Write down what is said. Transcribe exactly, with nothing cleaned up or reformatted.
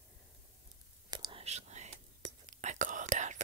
Flashlights. I called out.